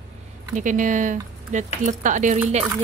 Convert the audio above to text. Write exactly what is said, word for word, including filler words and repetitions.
Dia kena letak dia relax.